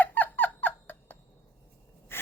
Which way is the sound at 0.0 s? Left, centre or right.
Left.